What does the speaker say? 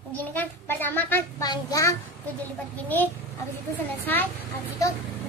Gini kan, pertama kan panjang, terus dilipat gini, habis itu selesai, habis itu.